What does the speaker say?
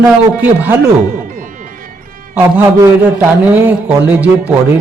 না ওকে ভালো। অভাবের টানে কলেজে পড়ে।